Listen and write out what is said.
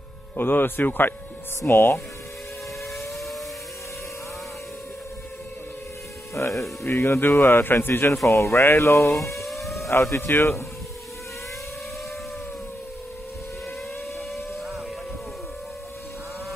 Although it's still quite small. We're gonna do a transition from a very low altitude.